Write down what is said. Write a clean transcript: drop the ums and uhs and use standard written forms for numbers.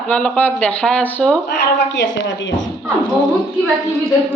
আপোনালোকক দেখাই আছোঁ। আৰু বাকী আছে, দি আছো। বহুত কিবা কিবি দেখোন।